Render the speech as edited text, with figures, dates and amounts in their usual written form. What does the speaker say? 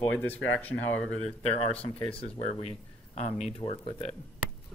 Avoid this reaction. However, there are some cases where we need to work with it.